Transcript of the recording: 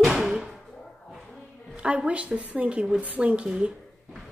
I wish the slinky would slinky.